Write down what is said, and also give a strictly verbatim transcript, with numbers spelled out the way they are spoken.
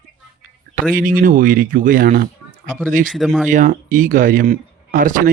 ട്രെയിനിങ്ങിന് പോയിരിക്കുകയാണ്. അപ്രതീക്ഷിതമായ ഈ കാര്യം അർച്ചന.